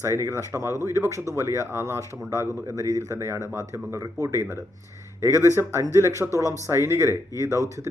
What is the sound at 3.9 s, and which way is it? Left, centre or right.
Speech, right.